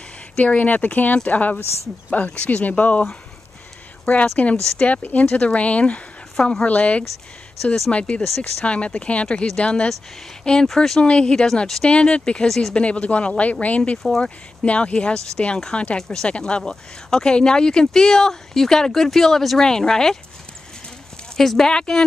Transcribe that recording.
Darian at the cant, excuse me, Bo. We're asking him to step into the rein from her legs. So this might be the sixth time at the canter he's done this. And personally, he doesn't understand it because he's been able to go on a light rein before. Now he has to stay on contact for second level. Okay, now you can feel, you've got a good feel of his rein, right? His back end.